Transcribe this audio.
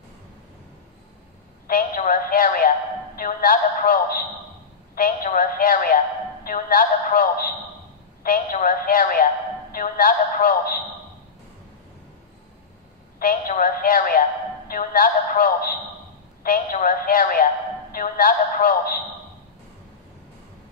Dangerous area, do not approach. Dangerous area, do not approach. Dangerous area, do not approach. Dangerous area, do not approach. Dangerous area, do not approach.